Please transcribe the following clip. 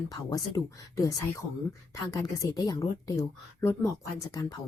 เผาวัสดุเหลือใช้ของทางการเกษตรได้อย่างรวดเร็ว ลดหมอกควันจากการเผา